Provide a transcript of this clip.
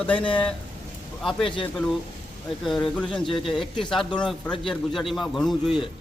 બધાને આપે છે પેલું એક રેગ્યુલેશન છે કે 1થી 7 ધોરણ ફરજિયાત ગુજરાતીમાં ભણવું જોઈએ.